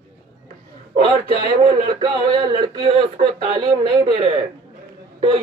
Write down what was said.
और चाहे वो लड़का हो या लड़की हो, उसको तालीम नहीं दे रहे हैं। तो।